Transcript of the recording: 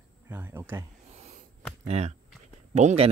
Rồi ok. Nè, bốn cây.